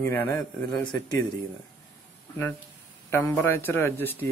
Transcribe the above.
ഇങ്ങനെയാണ് ഇതിൽ സെറ്റ് ചെയ്തിരിക്കുന്നത്. പിന്നെ ടെമ്പറേച്ചർ അഡ്ജസ്റ്റ്.